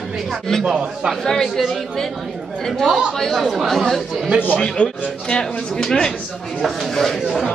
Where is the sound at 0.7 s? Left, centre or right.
Centre.